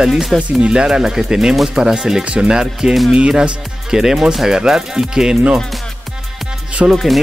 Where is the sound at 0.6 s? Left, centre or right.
Right.